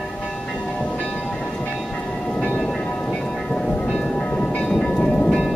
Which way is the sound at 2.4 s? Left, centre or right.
Left.